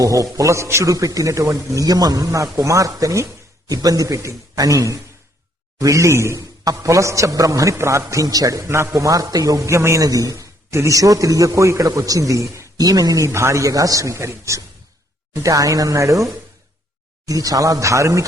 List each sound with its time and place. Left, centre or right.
0.0 s a man's voice: right
17.2 s a man's voice: right